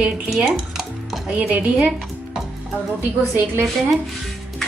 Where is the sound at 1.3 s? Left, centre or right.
Right.